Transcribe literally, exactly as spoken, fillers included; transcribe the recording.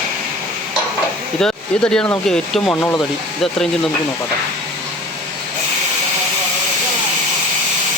ഇത് ഈ തടിയാണ് നമുക്ക് ഏറ്റവും വണ്ണമുള്ള തടി. ഇത് എത്ര ഇഞ്ചുണ്ട് നമുക്ക് നോക്കാം.